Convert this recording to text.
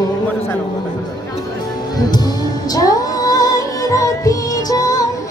মইতো চাই লওঁ। যায় ৰাতি যায়।